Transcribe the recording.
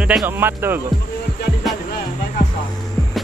Tengok mato ko.